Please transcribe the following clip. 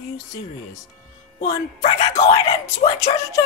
You serious? One freaking coin and one treasure chest!